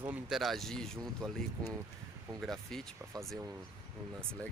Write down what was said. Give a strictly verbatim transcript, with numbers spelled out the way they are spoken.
Vamos interagir junto ali com, com o grafite para fazer um, um lance legal.